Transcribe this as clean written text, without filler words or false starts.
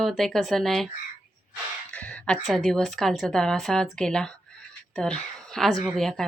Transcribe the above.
होतंय कसं नाही. आजचा दिवस कालचा तर असाच गेला, तर आज बघूया काय.